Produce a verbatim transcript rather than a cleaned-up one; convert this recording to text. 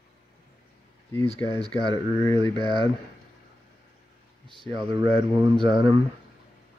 These guys got it really bad. You see all the red wounds on them.